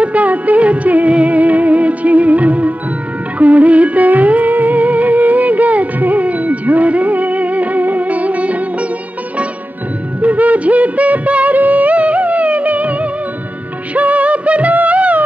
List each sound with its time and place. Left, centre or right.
0.0 s music of bollywood: right
1.1 s music: right
10.2 s music: right